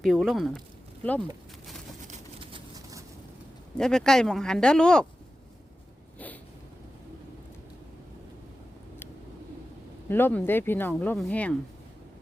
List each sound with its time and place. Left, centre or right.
0.0 s speech: centre
2.0 s vehicle: right
3.8 s speech: centre
10.1 s speech: centre